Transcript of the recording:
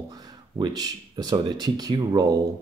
the TQ role.